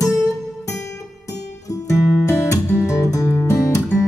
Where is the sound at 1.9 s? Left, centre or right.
Left.